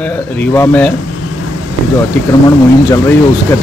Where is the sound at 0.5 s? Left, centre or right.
Centre.